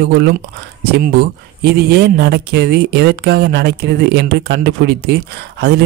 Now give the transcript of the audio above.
கொள்ளும் சிம்பு இது ஏன் நடக்கிறது, எதற்காக நடக்கிறது என்று கண்டுபிடித்து அதில்.